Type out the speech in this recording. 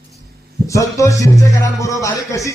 संतोष शिरसेकरांबरोबर आणि कशी.